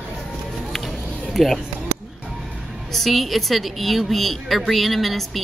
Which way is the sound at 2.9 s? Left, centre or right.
Centre.